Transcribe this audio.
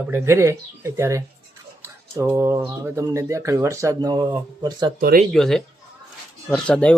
આપણે ઘરે અત્યારે. તો હવે તમને દેખાડ્યું વરસાદ તો રહી ગયો છે, વરસાદ આવ્યો.